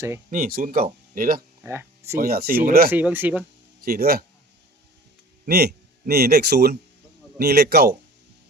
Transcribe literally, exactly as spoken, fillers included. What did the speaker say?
นี่ศูนย์เก้าเดี๋ยวเด้อ สี่ ขออนุญาตสี่เบิ่งเด้อ สี่เบิ่งสี่เบิ่ง สี่เด้อนี่นี่เลขศูนย์นี่เลขเก้า